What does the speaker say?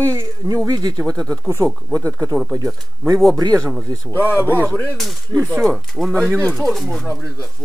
Вы не увидите вот этот кусок, вот этот, который пойдет. Мы его обрежем вот здесь вот. Да, обрежем. Обрежем, и все, он нам не нужен. Тоже можно обрезать.